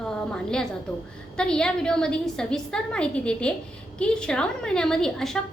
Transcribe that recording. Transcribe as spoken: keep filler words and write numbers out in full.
मानल्या जातो. तर या व्हिडिओमध्ये ही सविस्तर माहिती देते की श्रावण महिन्यामध्ये अशा.